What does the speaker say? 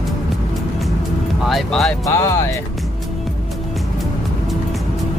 ไปไปไป